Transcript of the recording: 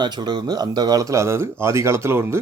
நான் சொல்கிறது வந்து அந்த காலத்தில், அதாவது ஆதி காலத்தில் வந்து.